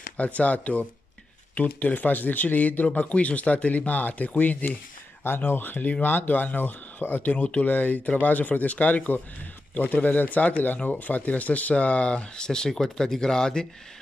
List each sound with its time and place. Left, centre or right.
0.2 s speech: left
5.2 s speech: left; by 13.7 s centre